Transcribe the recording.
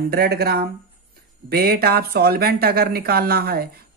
100 gram. Weight of solvent अगर निकालना है।